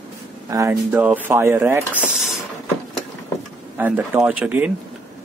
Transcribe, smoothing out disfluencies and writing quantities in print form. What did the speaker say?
And the fire axe and the torch again.